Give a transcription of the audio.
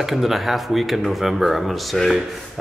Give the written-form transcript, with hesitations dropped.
Second and a half week in November, I'm going to say.